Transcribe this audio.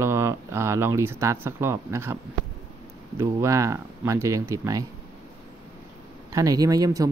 ลอง restart สักรอบนะครับ ดูว่ามันจะยังติดไหม ท่านไหนที่มาเยี่ยมชม